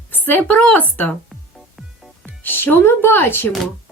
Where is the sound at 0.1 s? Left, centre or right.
Left.